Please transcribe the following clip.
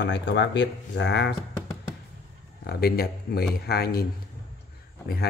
Này các bác biết giá ở bên Nhật 12.000.